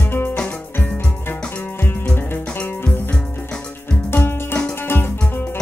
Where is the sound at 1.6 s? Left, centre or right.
Left.